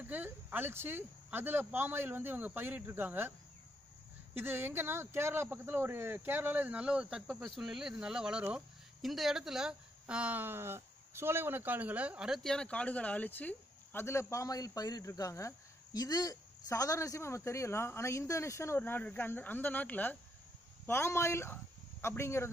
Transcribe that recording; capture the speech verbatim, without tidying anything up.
அழிச்சு அதில் பாமாயில் வந்து இவங்க பயிரிட்டு இருக்காங்க. இது எங்கன்னா கேரளா பக்கத்தில் ஒரு கேரளாவில் இது நல்ல ஒரு தட்பவெப்ப சூழ்நிலையில் இது நல்லா வளரும். இந்த இடத்துல சோலைவன காடுகளை, அடர்த்தியான காடுகளை அழித்து அதில் பாமாயில் பயிரிட்டு இருக்காங்க. இது சாதாரண விஷயமா நம்ம தெரியலாம். ஆனால் இந்தோனேஷியான்னு ஒரு நாடு இருக்குது. அந்த அந்த நாட்டில் பாமாயில் அப்படிங்கிறது.